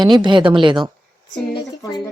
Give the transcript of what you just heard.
అని భేదము లేదు. సున్నతి.